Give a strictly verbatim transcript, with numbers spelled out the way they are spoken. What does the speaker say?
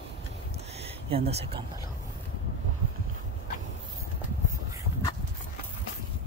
Y anda secándolo.